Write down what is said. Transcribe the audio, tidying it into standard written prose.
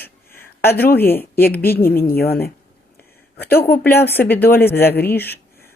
а другі, як бідні міньйони. Хто купляв собі долі за гріш,